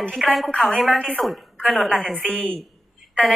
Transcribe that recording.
ที่ใกล้พวกเขาให้มากที่สุดเพื่อลด latency แต่ใน